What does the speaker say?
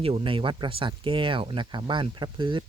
อยู่ในวัดปราสาทแก้วนะคะบ้านพระพืช